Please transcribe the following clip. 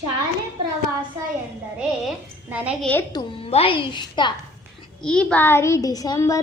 ಶಾಲೆ ಪ್ರವಾಸ ಎಂದರೆ ನನಗೆ ತುಂಬ ಇಷ್ಟ. ಈ ಬಾರಿ ಡಿಸೆಂಬರ್.